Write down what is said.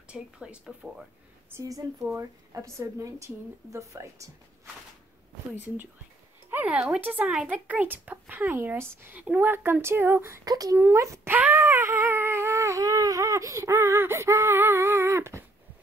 Take place before. Season 4, Episode 19, The Fight. Please enjoy. Hello, it is I, the Great Papyrus, and welcome to Cooking with Pap!